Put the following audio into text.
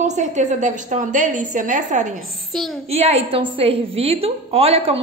Com certeza deve estar uma delícia, né, Sarinha? Sim. E aí, estão servido. Olha como